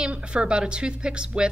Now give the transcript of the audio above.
For about a toothpick's width.